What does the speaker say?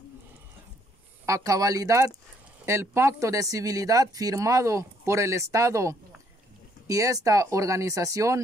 A cabalidad el pacto de civilidad firmado por el Estado y esta organización.